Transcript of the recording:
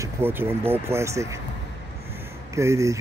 Supports it on bolt plastic. Okay, there's